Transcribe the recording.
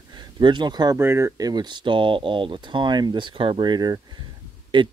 The original carburetor, it would stall all the time. This carburetor, it